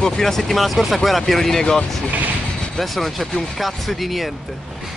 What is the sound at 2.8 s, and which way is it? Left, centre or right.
Speech, centre.